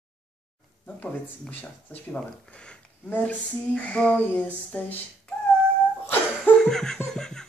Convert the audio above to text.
No powiedz, Busia, zaśpiewamy. Merci, bo jesteś.